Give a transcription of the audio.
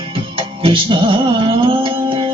Krishna.